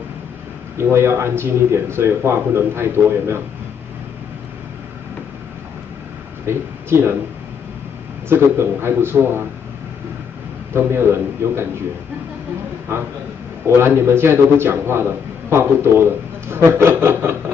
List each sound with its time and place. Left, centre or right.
0.7 s a man's voice: right
6.4 s speech: right
8.3 s a man's voice: right
10.7 s a man's voice: right
12.9 s a man's voice: right